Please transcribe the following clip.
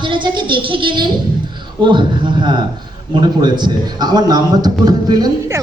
রাজাকে দেখে গেলেন। ও হ্যাঁ হ্যাঁ, মনে পড়েছে। আমার নাম্বারটা কোথায় পেলেন?